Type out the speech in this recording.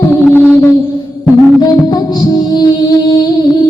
തിങ്കൾ പക്ഷി.